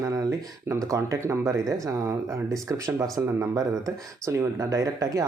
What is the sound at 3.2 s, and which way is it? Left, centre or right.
Speech, right.